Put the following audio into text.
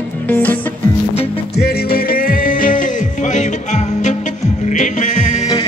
Daddy, wherever you are, remember.